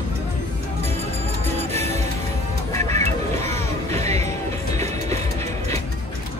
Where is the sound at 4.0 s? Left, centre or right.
Right.